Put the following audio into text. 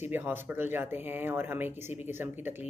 भी हॉस्पिटल जाते हैं और हमें किसी भी किस्म की तकलीफ़।